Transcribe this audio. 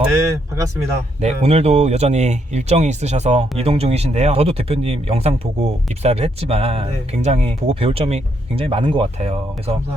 네, 반갑습니다. 네, 오늘도 여전히 일정이 있으셔서 이동 중이신데요. 저도 대표님 영상 보고 입사를 했지만 굉장히 보고 배울 점이 굉장히 많은 것 같아요. 그래서